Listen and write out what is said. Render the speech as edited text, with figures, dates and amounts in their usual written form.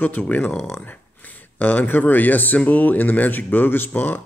Put the win on. Uncover a yes symbol in the magic bogus box.